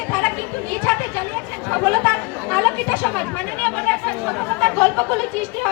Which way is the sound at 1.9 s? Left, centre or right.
Left.